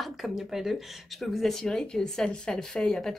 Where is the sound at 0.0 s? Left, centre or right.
Centre.